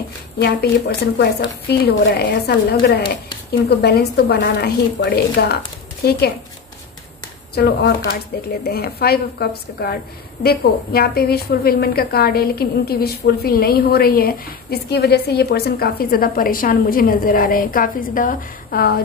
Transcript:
यहाँ पे ये पर्सन को ऐसा फील हो रहा है, ऐसा लग रहा है कि इनको बैलेंस तो बनाना ही पड़ेगा, ठीक है। चलो और कार्ड्स देख लेते हैं। Five of cups का कार्ड देखो, यहाँ पे विश फुलफिलमेंट का कार्ड है, लेकिन इनकी विश फुलफिल नहीं हो रही है, जिसकी वजह से ये पर्सन काफ़ी ज़्यादा परेशान मुझे नजर आ रहे हैं। काफ़ी ज़्यादा।